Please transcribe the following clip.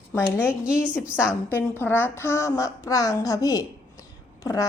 หมายเลข 23 เป็นพระท่ามะปรางค่ะพี่ พระ